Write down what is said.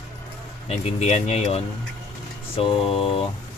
Naintindihan niya yon. So,